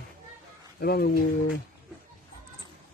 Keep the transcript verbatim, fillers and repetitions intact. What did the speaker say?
Ẹ bá mi wo.